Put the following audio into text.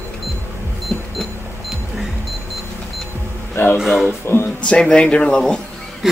That was hella fun. Same thing, different level.